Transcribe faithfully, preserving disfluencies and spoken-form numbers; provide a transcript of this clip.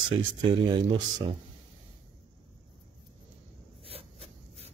Vocês terem aí noção.